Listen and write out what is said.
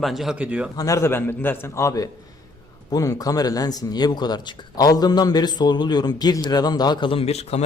Bence hak ediyor. Ha nerede beğenmedin dersen abi, bunun kamera lensi niye bu kadar çıkık? Aldığımdan beri sorguluyorum. 1 liradan daha kalın bir kamera.